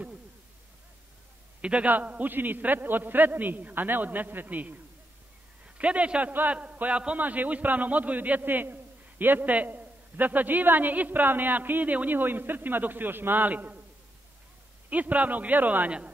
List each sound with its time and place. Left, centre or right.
1.6 s a man's voice: right
5.8 s a man's voice: right
14.9 s a man's voice: right